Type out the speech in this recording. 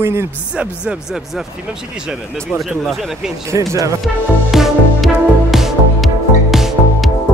زوينين بزاف بزاف بزاف بزاف. فيما مشيتي جامع، ما بين تبارك الله. جامع كاين جامع. كاين جامع.